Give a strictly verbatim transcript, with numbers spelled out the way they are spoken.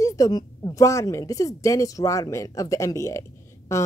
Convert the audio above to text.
This is the Rodman. This is Dennis Rodman of the N B A.